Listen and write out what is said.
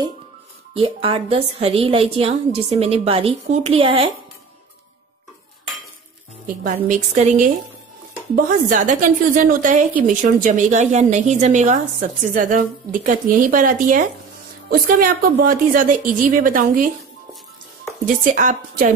ये 8-10 हरी इलायचियां जिसे मैंने बारीक कूट लिया है, एक बार मिक्स करेंगे। बहुत ज्यादा कंफ्यूजन होता है कि मिश्रण जमेगा या नहीं जमेगा, सबसे ज्यादा दिक्कत यहीं पर आती है। उसका मैं आपको बहुत ही ज्यादा इजी वे बताऊंगी, जिससे आप चाहे।